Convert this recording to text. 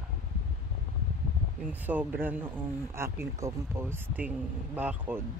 Yung sobra noong aking composting bakod.